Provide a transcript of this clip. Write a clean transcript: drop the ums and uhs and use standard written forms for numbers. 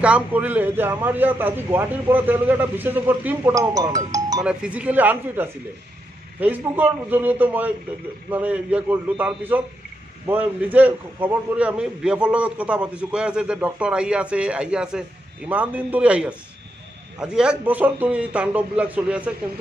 কাম কৰিলে যে আমাৰ ইয়াত আজি গুৱাহাটীৰ পৰা তেওঁলোকে এটা বিশেষজ্ঞ টীম পঠাব পৰা নাই, মানে ফিজিকেলি আনফিট আছিলে। ফেচবুকৰ জৰিয়তে মই মানে ইয়ে কৰিলোঁ। তাৰপিছত মই নিজে খবৰ কৰি আমি DFৰ লগত কথা পাতিছোঁ, কৈ আছে যে ডক্টৰ আহি আছে, আহি আছে, ইমান দিন ধৰি আহি আছে, আজি এক বছৰ ধৰি এই তাণ্ডৱবিলাক চলি আছে, কিন্তু।